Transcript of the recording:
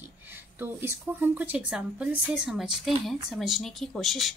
तो इसको हम कुछ एग्जाम्पल से समझते हैं, समझने की कोशिश।